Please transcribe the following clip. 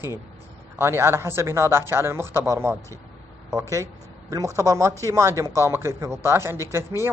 أنا على حسب هنا احكي على المختبر مالتي، okay. بالمختبر مالتي ما عندي مقاومة 313، عندي 300.